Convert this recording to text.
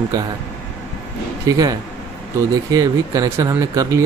का है, ठीक है। तो देखिए अभी कनेक्शन हमने कर लिया।